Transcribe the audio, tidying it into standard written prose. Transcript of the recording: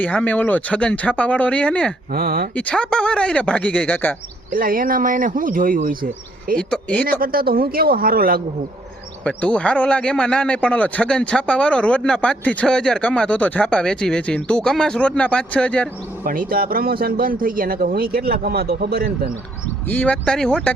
સામે ઓલો છગન છાપા વાળો રે ને, હા. ઈ છાપા વાળા રે ભાગી ગઈ કાકા. એટલે એનામાં એને શું જોયું હોય છે? એના કરતા તો હું કેવો સારો લાગુ છું. પણ તું હારો લાગે એમાં ના નહીં, પણ ઓલો છગન છાપા વાળો રોજના 5 થી 6 હજાર કમાતો હતો છાપા વેચી વેચીને. તું કમાસ રોજના 5-6 હજાર? પણ એ તો આ પ્રમોશન બંધ થઈ ગયા, નકર હું કેટલા કમાતો ખબર હે ને તને? ઈ વાત તારી 100.